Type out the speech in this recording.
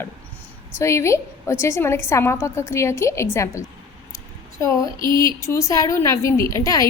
So ఇవి వచ్చేసి మనకి సమాపక క్రియకి ఎగ్జాంపుల్. సో ఈ చూశాడు నవ్వింది అంటే.